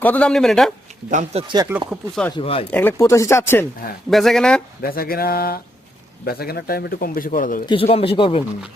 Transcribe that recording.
কত দাম নেবেন এটা? দাম চাচ্ছে 1,85,000 ভাই। 1,85,000 চাচ্ছেন? হ্যাঁ। বেচা কেনা? বেচা কেনার টাইম একটু কম বেশি করা যাবে। কিছু কম বেশি করবেন।